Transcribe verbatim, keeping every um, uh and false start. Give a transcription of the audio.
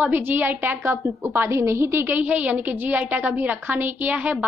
अभी जी I tag का उपाधि नहीं दी गई है, यानी कि जी I tag अभी रखा नहीं किया है।